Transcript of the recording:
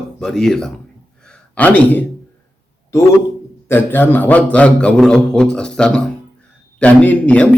बरियेला आणि तो त्याच्या नावाचा गौरव होत असताना त्यांनी नियम.